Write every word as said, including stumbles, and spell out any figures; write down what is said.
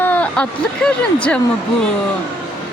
Atlı karınca mı bu?